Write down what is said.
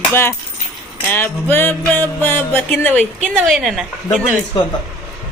అబ్బా అబ్బా అబ్బా అబ్బా అబ్బా, కింద పోయి, కింద పోయి నాన్న. డబ్బులు తీసుకో అంత.